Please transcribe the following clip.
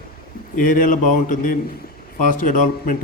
ఏరియాలో బాగుంటుంది, ఫాస్ట్గా డెవలప్మెంట్.